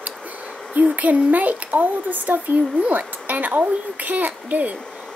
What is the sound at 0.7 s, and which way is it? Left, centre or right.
Speech, right.